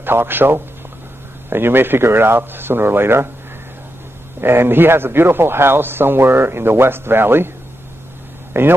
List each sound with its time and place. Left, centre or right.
0.0 s speech: right
4.4 s speech: right
8.5 s speech: right